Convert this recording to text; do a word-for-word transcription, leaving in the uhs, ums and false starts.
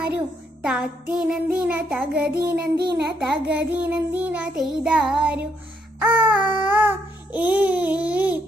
താത്തിനന്ദിന തകദിനന്ദിന തകദിനന്ദിന തെയ്താരു. ആ ഏ.